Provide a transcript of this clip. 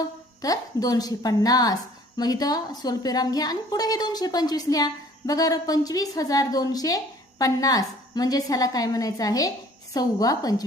तर 250. मग इथं स्वल्पविराम घ्या आणि पुढे हे 225 लिहा. बघा, 25,250 म्हणजेच ह्याला काय म्हणायचं आहे? 25.25.